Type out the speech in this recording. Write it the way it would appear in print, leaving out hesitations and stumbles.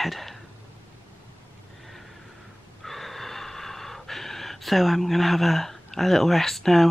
So I'm gonna have a little rest now.